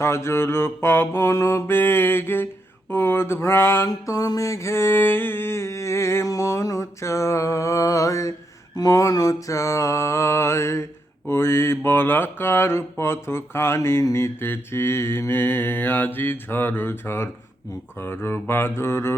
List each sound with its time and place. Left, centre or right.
0.0 s mantra: left
3.8 s mantra: left